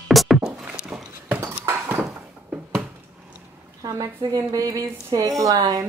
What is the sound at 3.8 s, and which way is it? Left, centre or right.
A woman's voice, right.